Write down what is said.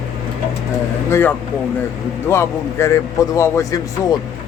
Ну як повних, два бункери по 2800.